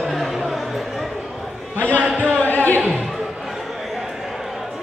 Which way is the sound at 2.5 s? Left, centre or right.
Left.